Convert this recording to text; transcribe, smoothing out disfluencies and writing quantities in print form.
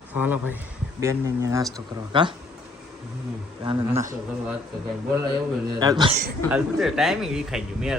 હાલો ભાઈ, બેનને અહીંયા નાસ્તો કરવા કા આનંદ ના. નાસ્તો કરવા આજ તો કઈ બોલાય એવું નહીં. હાલ ટાઈમિંગ વિખાઈ ગયું મેળ.